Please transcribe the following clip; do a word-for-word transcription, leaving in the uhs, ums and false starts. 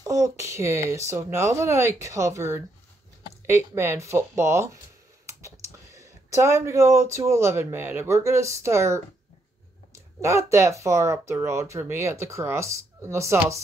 Okay, so now that I covered eight-man football, time to go to eleven-man. And we're gonna start not that far up the road from me at the cross on the south.